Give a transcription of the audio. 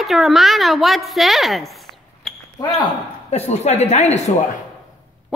Dr. Romano, what's this? Wow, this looks like a dinosaur.